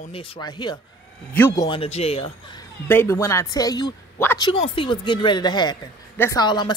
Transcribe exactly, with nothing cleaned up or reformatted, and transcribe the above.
On this right here, you going to jail. Baby, when I tell you, watch, you gonna see what's getting ready to happen. That's all I'ma